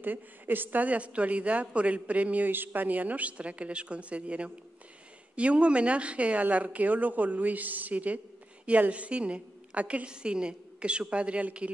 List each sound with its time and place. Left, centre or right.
0.0 s a woman's voice: right